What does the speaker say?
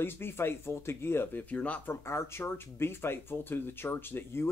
Please be faithful to give. If you're not from our church, be faithful to the church that you